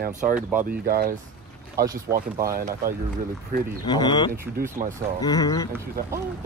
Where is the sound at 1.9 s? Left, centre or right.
Centre.